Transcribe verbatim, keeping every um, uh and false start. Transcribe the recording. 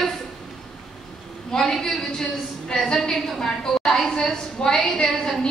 Molecule which is present in tomato is why there is a need.